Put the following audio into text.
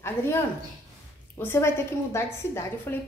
Adriana, você vai ter que mudar de cidade. Eu falei,